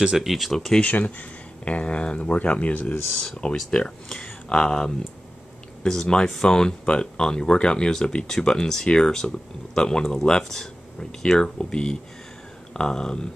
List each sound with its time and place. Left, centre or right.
0.0 s speech: centre
0.7 s speech: left
3.2 s speech: centre